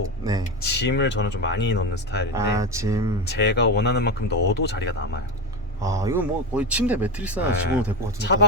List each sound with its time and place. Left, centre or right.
0.6 s speech: left
2.3 s speech: centre
3.2 s speech: left
5.8 s speech: centre
8.2 s speech: left